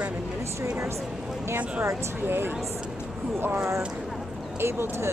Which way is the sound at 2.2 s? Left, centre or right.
Right.